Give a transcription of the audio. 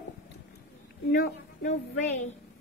No, no way.